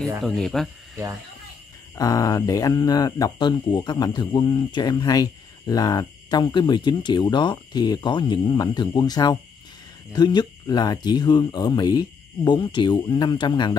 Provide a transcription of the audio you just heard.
Tội nghiệp á. Để anh đọc tên của các mạnh thường quân cho em hay là trong cái 19 triệu đó thì có những mạnh thường quân sau. Thứ nhất là chị Hương ở Mỹ 4.500.000.